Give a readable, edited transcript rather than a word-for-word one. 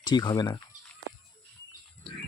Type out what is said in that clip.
ঠিক হবে না।